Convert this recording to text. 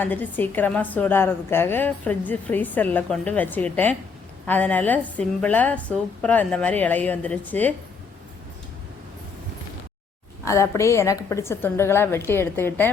வந்துட்டு சீக்கிரமாக சூடாகிறதுக்காக ஃப்ரிட்ஜு ஃப்ரீசரில் கொண்டு வச்சுக்கிட்டேன். அதனால் சிம்பிளாக சூப்பராக இந்த மாதிரி இலகி வந்துடுச்சு. அதை அப்படியே எனக்கு பிடிச்ச துண்டுகளாக வெட்டி எடுத்துக்கிட்டேன்.